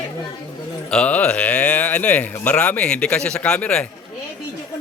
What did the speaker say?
Oo, eh, ano eh, marami. Hindi kasi sa camera eh. Eh, video ko.